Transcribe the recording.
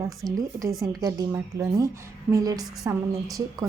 అండి. రీసెంట్గా డిమార్ట్లోని మిల్లెట్స్కి సంబంధించి కొన్ని.